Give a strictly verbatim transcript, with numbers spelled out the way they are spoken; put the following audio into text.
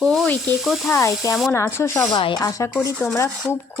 কই কে কোথায়, কেমন আছো সবাই? আশা করি তোমরা খুব।